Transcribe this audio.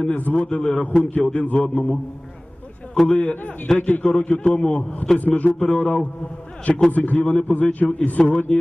Не зводили рахунки один з одному. Коли декілька років тому хтось межу переорав чи кусень хліба не позичив, і сьогодні.